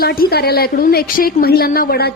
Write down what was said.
तलाठी कार्यालयाकडून 101 महिलांना वडा.